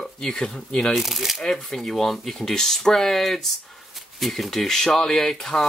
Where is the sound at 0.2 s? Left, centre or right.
Centre.